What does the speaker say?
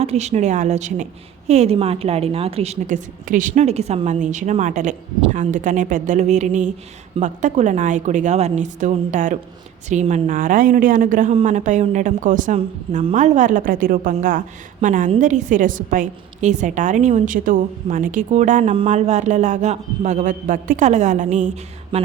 కృష్ణుడి ఆలోచనే. ఏది మాట్లాడినా కృష్ణుడికి సంబంధించిన మాటలే. అందుకనే పెద్దలు వీరిని భక్తకుల నాయకుడిగా వర్ణిస్తూ ఉంటారు. శ్రీమన్నారాయణుడి అనుగ్రహం మనపై ఉండడం కోసం నమ్మాళ్వార్ల ప్రతిరూపంగా మన అందరి శిరస్సుపై ఈ సెటారిని ఉంచుతూ మనకి కూడా నమ్మాళ్వార్లలాగా భగవద్భక్తి కలగాలని మన.